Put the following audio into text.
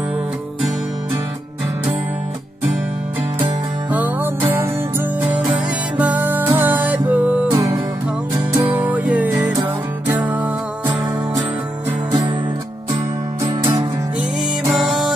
Among tu lui mai bu hang bo ye nang kya.